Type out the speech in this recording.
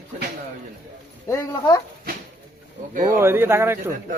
এইগুলো খা। ও, এদিকে তাকান একটু।